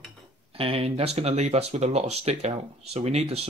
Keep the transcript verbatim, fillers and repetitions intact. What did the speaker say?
And that's gonna leave us with a lot of stick out. So we need to